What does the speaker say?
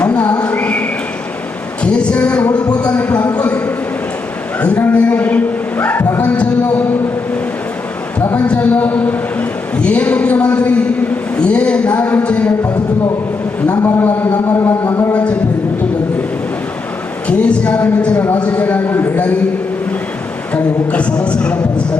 మొన్న కేసీఆర్ గారు ఓడిపోతాను ఎప్పుడు అనుకోలేదు. ఎందుకంటే నేను ప్రపంచంలో ఏ ముఖ్యమంత్రి ఏ నాయకుడు చేయని పద్ధతిలో number 1 number 1 number 1 చెప్పేది గుర్తుంటుంది. కేసీఆర్ మించిన రాజకీయ నాయకుడు లేడని, కానీ ఒక్క సమస్య కూడా పరిష్కారం.